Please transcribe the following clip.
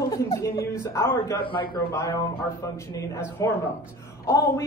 Continues, our gut microbiome are functioning as hormones. All we